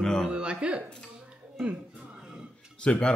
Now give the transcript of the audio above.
No. Really like it. So bad.